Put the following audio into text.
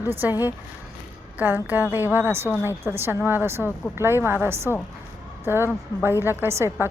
चालूच आहे, कारण का रविवार असो नाहीतर शनिवार असो, कुठलाही वार असो, तर बाईला काय स्वयंपाक.